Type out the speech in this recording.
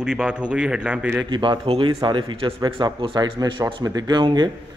पूरी बात हो गई, हेडलैम्प एरिया की बात हो गई, सारे फीचर स्पेक्स आपको साइड्स में शॉर्ट्स में दिख गए होंगे।